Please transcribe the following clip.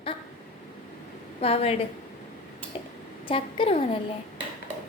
ആ വാവേട് ചക്കര മോനല്ലേ?